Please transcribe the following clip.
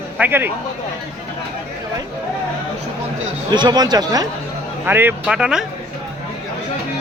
পাইকারি 250 না? আরে বাটা না?